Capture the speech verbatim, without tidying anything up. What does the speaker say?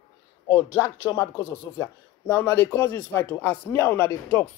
Or drag Chioma because of Sophia. Now, now they cause this fight to as me and una dey talk.